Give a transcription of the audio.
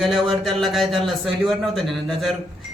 गेल्यावर त्यांना काय, त्यांना सहलीवर नव्हतं नेलं, नजर.